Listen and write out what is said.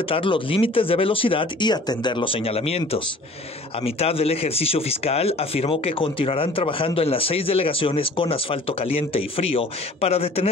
Los límites de velocidad y atender los señalamientos. A mitad del ejercicio fiscal, afirmó que continuarán trabajando en las 6 delegaciones con asfalto caliente y frío para detener